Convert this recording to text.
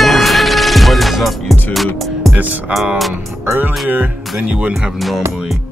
What is up, YouTube? It's earlier than you would have normally.